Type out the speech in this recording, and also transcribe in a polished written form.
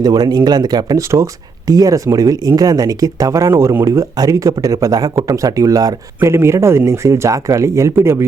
உடன் England captain Stokes DRS முடிவில் இங்கிலாந்து அணிக்கு தவறான ஒரு முடிவு அறிவிக்கப்பட்டிருப்பதாக குற்றம் சாட்டியுள்ளார். மேலும் இரண்டாவது இன்னிங்ஸில் ஜாக் கிராலி LBW.